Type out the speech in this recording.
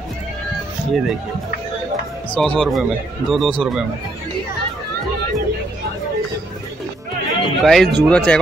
ये देखिए 100-100 रुपये में, 200-200 रुपये में। गाइस जूता चेक।